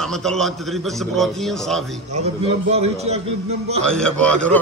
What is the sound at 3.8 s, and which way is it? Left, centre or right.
Speech, centre.